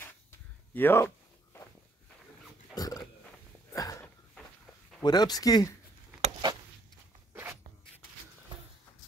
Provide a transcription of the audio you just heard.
Yup. What up, Ski?